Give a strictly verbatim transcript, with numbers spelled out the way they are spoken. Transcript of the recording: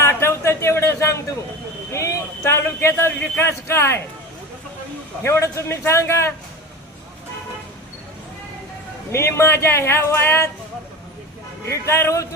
आठवतं तेवढं सांगतो की तालुक्याचा विकास काय एवढं तुम्ही सांगा. मी माझ्या ह्या वयात रिटायर होतो.